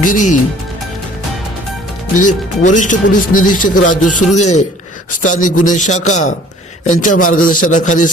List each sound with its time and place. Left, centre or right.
0.0 s a man's voice: left
2.1 s a man's voice: left